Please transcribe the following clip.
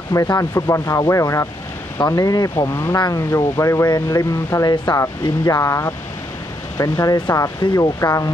เมทัลฟุตบอลทราเวลนะครับ ตอนนี้นี่ผมนั่งอยู่บริเวณริมทะเลสาบอินยาครับ เป็นทะเลสาบที่อยู่กลาง